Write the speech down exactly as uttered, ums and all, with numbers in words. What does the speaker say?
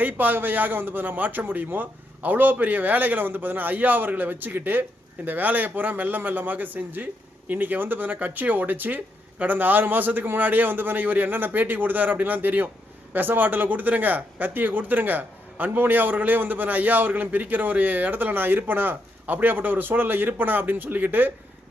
கைப்பாவையாக வந்து பார்த்தீங்கன்னா மாற்ற முடியுமோ அவ்வளோ பெரிய வேலைகளை வந்து பார்த்தீங்கன்னா ஐயா அவர்களை வச்சுக்கிட்டு இந்த வேலையை பூரா மெல்ல மெல்லமாக செஞ்சு இன்றைக்கி வந்து பார்த்தீங்கன்னா கட்சியை உடைச்சி கடந்த ஆறு மாதத்துக்கு முன்னாடியே வந்து பார்த்தீங்கன்னா இவர் என்னென்ன பேட்டி கொடுத்தாரு அப்படின்லாம் தெரியும். விஷவாட்டில் கொடுத்துருங்க, கத்தியை கொடுத்துருங்க, அன்புமணி அவர்களே வந்து பார்த்தீங்கன்னா ஐயா அவர்களும் பிரிக்கிற ஒரு இடத்துல நான் இருப்பேனா, அப்படியாப்பட்ட ஒரு சூழலில் இருப்பேனா அப்படின்னு சொல்லிக்கிட்டு.